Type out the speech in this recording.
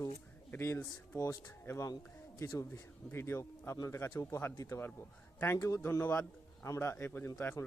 Reels post এবং কিছু video আপনাদের কাছে উপহার দিতে পারবো। Thank you, ধন্যবাদ। আমরা এ পর্যন্ত এখন।